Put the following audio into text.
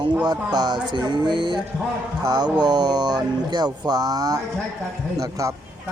วัดป่าศรี ถาวรแก้วฟ้า นะครับ